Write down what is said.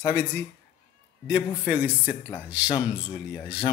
Sa vle di, depi w fè resèt la jan m di w li a, jan.